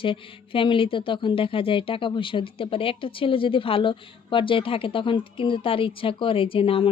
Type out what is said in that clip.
ফ্যামিলিতে তখন দেখা যায় টাকা পয়সা দিতে পারে। একটা ছেলে যদি ভালো পর্যায়ে থাকে তখন কিন্তু তার ইচ্ছা করে যে না, আমার।